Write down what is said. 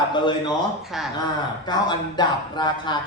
กันเลยเนาะ ค่ะ 9อันดับราคา